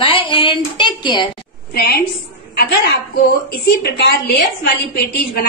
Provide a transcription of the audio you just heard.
Bye and take care. Friends, अगर आपको इसी प्रकार लेयर्स वाली पेटीज बना।